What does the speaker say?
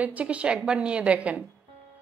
চিকিৎসা একবার নিয়ে দেখেন।